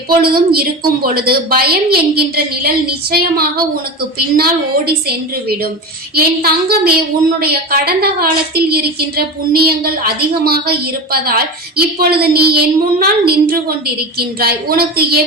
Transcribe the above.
எப்பொழுதும் இருக்கும் பொழுது பயம் என்கின்ற நிழல் நிச்சயமாக உனக்கு பின்னால் ஓடி சென்று விடும். என் தங்கமே, உன்னுடைய கடந்த காலத்தில் இருக்கின்ற புண்ணியங்கள் அதிகமாக இருப்பதால் இப்பொழுது நீ என் முன்னால் நின்று கொண்டிருக்கின்றாய். உனக்கு